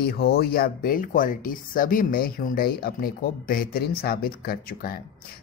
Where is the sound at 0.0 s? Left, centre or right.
Left.